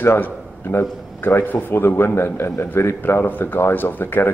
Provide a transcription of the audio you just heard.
Grateful for the win and very proud of the guys, of the character.